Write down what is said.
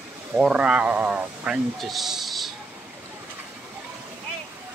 Coral Prancis.